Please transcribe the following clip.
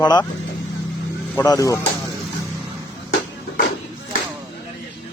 ভাড়া কটা দিব?